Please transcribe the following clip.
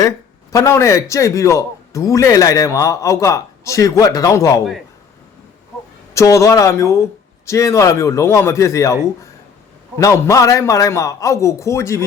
ဖနောင့်နဲ့ကြိတ်ပြီးတော့ဒူးလှဲ့လိုက်တိုင်းမှာအောက်ကခြေခွက်တတောင်းထွာကိုကြော်သွားတာမျိုးကျင်းသွားတာမျိုးလုံးဝမဖြစ်စေရဘူး။နောက်မတိုင်းမတိုင်းမှာအောက်ကိုခိုးကြည့်ပြီး။